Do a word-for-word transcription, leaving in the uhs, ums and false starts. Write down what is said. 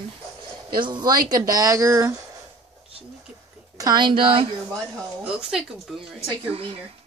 It's like a dagger. Should make it bigger. Kinda. Like your butthole. It looks like a boomerang. It's like your wiener.